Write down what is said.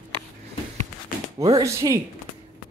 Where is he?